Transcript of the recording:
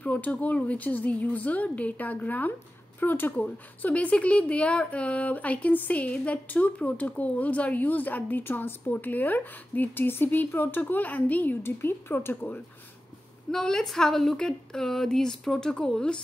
Protocol, which is the User Datagram Protocol. So basically they are, I can say that two protocols are used at the transport layer, the TCP protocol and the UDP protocol. Now let's have a look at these protocols.